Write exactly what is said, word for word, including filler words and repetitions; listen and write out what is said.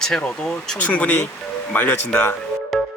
채로도 충분히, 충분히 말려진다.